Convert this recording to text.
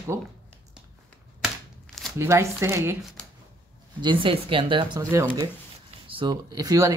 को लिवाइस से है ये जीन्स है, इसके अंदर आप समझ गए होंगे। So if you are